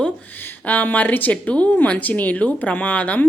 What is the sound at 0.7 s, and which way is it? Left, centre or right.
A woman's voice, left.